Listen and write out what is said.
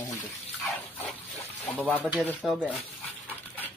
Mabababad siya sa tobe eh.